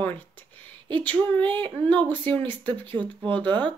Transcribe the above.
И чуваме много силни стъпки от пода.